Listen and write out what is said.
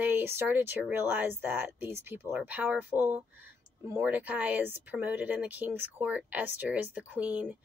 They started to realize that these people are powerful. Mordecai is promoted in the king's court. Esther is the queen.